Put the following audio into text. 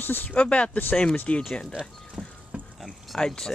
This is about the same as the agenda, I'd say.